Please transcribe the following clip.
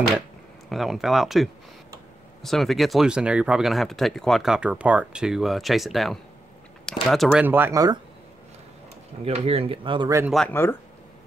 That one fell out too. Assume if it gets loose in there, you're probably going to have to take the quadcopter apart to chase it down. So that's a red and black motor. I'll get over here and get my other red and black motor.